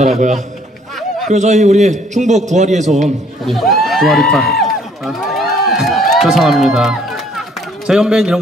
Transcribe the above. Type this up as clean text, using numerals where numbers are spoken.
라고요. 그리고 저희 우리 충북 두아리에서 온 우리 두아리파. 죄송합니다. 제 연배는 이런.